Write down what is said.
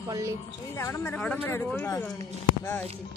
പള്ളി. അവിടെ വരെ പോയിട്ട്.